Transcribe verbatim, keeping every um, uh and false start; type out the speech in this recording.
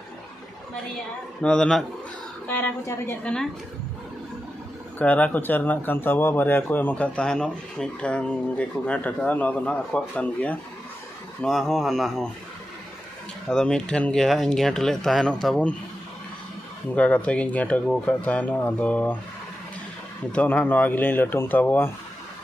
ᱵᱟᱨᱭᱟ᱾ ᱱᱚᱣᱟ ᱫᱚ ᱱᱟᱦᱟᱜ ᱠᱟᱭᱨᱟ ᱠᱚᱪᱟ ᱨᱮᱭᱟᱜ ᱠᱟᱱᱟ᱾ ᱠᱟᱭᱨᱟ ᱠᱚᱪᱟ ᱨᱮᱱᱟᱜ ᱠᱟᱱ ᱛᱟᱵᱚᱣᱟ᱾ ᱵᱟᱨᱭᱟ ᱠᱚ ᱮᱢ ᱟᱠᱟᱫ ᱛᱟᱦᱮᱱᱚᱜ, ᱢᱤᱫᱴᱟᱝ ᱜᱮᱠᱚ ᱜᱷᱮᱸᱴ ᱟᱠᱟᱫᱼᱟ᱾ ᱱᱚᱣᱟ ᱫᱚ ᱱᱟᱦᱟᱜ ᱟᱠᱚᱣᱟᱜ ᱠᱟᱱ ᱜᱮᱭᱟ, ᱱᱚᱣᱟ ᱦᱚᱸ ᱦᱟᱱᱟ ᱦᱚᱸ᱾ ᱟᱫᱚ ᱢᱤᱫᱴᱷᱮᱱ ᱜᱮ ᱦᱟᱸᱜ ᱤᱧ ᱜᱷᱮᱸᱴ ᱞᱮᱫ ᱛᱟᱦᱮᱱᱚᱜ ᱛᱟᱵᱚᱱ, ᱚᱱᱠᱟ ᱠᱟᱛᱮ ᱜᱤᱧ ᱜᱷᱮᱸᱴ ᱟᱹᱜᱩ ᱟᱠᱟᱫ ᱛᱟᱦᱮᱱᱚᱜ᱾ ᱟᱫᱚ ᱱᱤᱛᱚᱜ ᱱᱟᱦᱟᱜ ᱱᱚᱣᱟ ᱜᱮᱞᱤᱧ ᱞᱟᱹᱴᱩᱢ ᱛᱟᱵᱚᱣᱟ᱾